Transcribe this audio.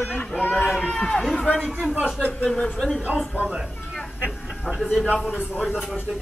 Moment. Nicht, wenn ich im Versteck bin, Mensch, wenn ich rauskomme. Abgesehen davon ist für euch das Versteck.